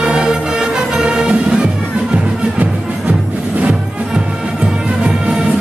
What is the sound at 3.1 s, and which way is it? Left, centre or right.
Music, right.